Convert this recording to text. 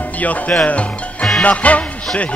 יותר. נכון.